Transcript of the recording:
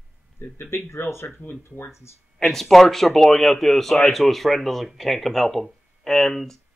The big drill starts moving towards his And sparks are blowing out the other side, so his friend can't come help him. And